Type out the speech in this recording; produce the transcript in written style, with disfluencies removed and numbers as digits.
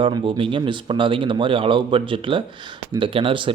பூமிங்க, miss பண்ணாதீங்க. இந்த மாதிரி அளவு பட்ஜெட்டில் இந்த கிணறு.